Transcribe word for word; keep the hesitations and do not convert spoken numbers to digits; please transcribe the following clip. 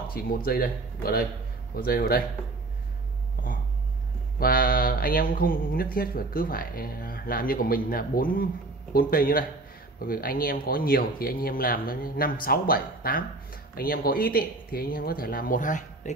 Chỉ một dây đây vào đây, một dây vào đây. Đó. Và anh em cũng không nhất thiết phải cứ phải làm như của mình là bốn, bốn P như này, bởi vì anh em có nhiều thì anh em làm nó năm, sáu, bảy, tám, anh em có ít ý, thì anh em có thể làm một, hai. Đấy.